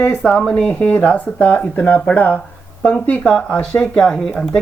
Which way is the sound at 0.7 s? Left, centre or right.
Left.